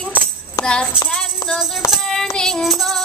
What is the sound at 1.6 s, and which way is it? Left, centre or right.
Music, centre.